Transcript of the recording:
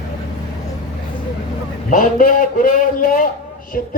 मान्य गुरुवर्य.